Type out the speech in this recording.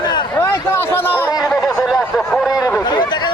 20-র বেগে চলে আসছে, 20-র বেগে।